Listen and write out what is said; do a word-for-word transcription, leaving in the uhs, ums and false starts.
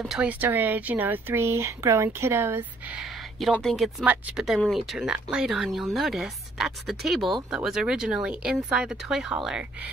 Toy storage, you know, three growing kiddos. You don't think it's much, but then when you turn that light on, you'll notice that's the table that was originally inside the toy hauler.